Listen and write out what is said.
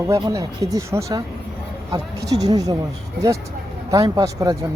এখন 1 কেজি শসা আর কিছু জিনিস নেবো, just time pass করার জন্য।